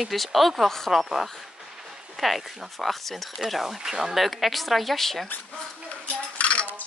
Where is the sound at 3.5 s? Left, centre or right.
Centre.